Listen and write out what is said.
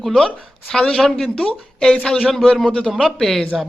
গুলোর সাজেশন কিন্তু এই সাজেশন বইয়ের মধ্যে তোমরা পেয়ে যাবে।